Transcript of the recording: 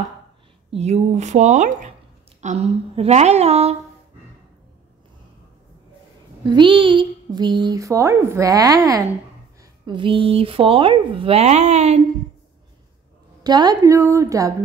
U for umbrella. V, V for van. V for van. W, W.